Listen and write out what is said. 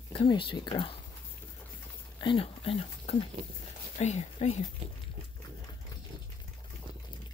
Come here, sweet girl. I know, I know. Come here. Right here, right here.